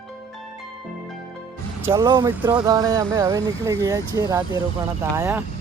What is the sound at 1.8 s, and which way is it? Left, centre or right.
Speech, centre.